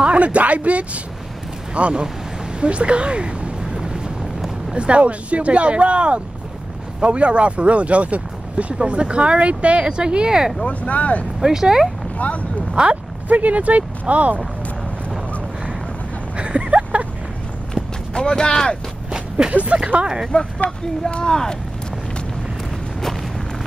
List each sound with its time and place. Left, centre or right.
0.0 s speech: right
2.6 s a sound: right
4.7 s speech: right
8.7 s speech: right
10.7 s speech: left
11.4 s speech: centre
12.8 s speech: right
13.3 s speech: right
16.3 s a sound: right
18.1 s speech: left
19.4 s speech: right
20.2 s speech: left